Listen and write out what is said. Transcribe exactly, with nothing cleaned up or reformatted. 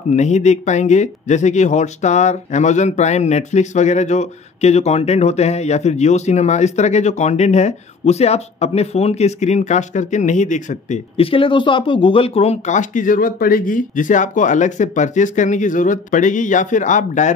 नहीं देख पाएंगे, जैसे कि Hotstar, Amazon prime, Netflix वगैरह जो के जो कंटेंट होते हैं या फिर जियो सिनेमा, इस तरह के जो कंटेंट है उसे आप अपने फ़ोन के स्क्रीन कास्ट करके नहीं देख सकते। इसके लिए दोस्तों आपको Google Chrome cast की जरूरत पड़ेगी, जिसे आपको अलग से परचेस करने की जरूरत पड़ेगी, या फिर आप डायरेक्ट।